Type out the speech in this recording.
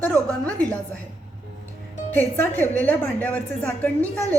रोगांवर इलाज आहे. ठेचा ठेवलेल्या भांड्यावरचे झाकण निघाले.